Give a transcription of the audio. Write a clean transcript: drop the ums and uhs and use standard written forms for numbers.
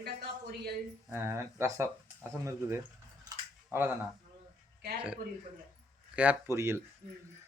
வெண்டைக்காய் பொரியல். ரசம், ரசம் இருக்குது. அவ்வளோதானா? கேரட் பொரியல் பண்ணுவேன். கேரட் பொரியல். ம்.